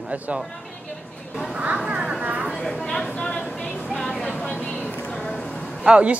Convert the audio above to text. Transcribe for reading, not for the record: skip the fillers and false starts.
That's all. That's not a face mask, it's one of these, sir. Oh, you.